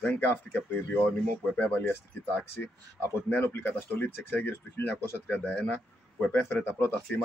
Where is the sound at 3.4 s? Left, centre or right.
Left.